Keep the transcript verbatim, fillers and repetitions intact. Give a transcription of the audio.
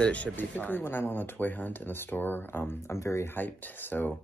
It should be fine. Typically when I'm on a toy hunt in the store, um, I'm very hyped, so.